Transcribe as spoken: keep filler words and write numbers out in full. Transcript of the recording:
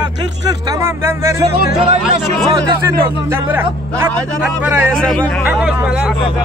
kırk kırk tamam ben veriyorum. Sen oğlum parayı O desin yok. Sen bırak. At, at parayı hesaba. Ha konuşma lan.